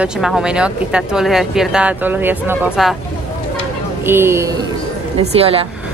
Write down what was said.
Más o menos, que estás todos los días despierta, todos los días haciendo cosas. Y decí hola.